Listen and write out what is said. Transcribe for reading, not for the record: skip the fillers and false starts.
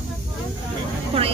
これ。